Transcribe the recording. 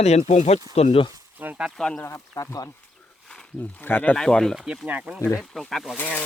เห็นโป่งพอต้นอยู่ มันตัดตอนนะครับ ตัดตอน ขาดตัดตอนละ เก็บยากมันก็เลยต้องตัดออกแน่